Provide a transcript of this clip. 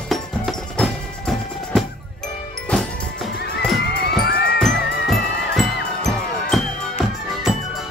(no speech)